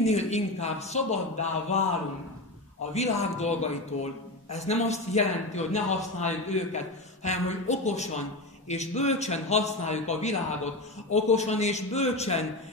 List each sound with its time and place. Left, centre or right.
0.0 s a man's voice: centre
2.9 s a man's voice: centre